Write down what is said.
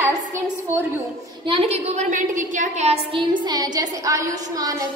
Health schemes for you, यानी कि government की क्या क्या स्कीम्स हैं, जैसे आयुष्मान।